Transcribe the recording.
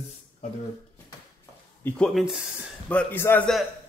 Other equipments. But besides that,